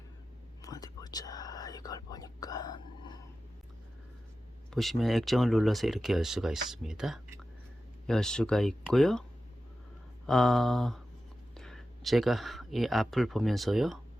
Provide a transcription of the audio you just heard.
어디 보자. 이걸 보니까 보시면 액정을 눌러서 이렇게 열 수가 있습니다. 열 수가 있고요. 제가 이 앞을 보면서요.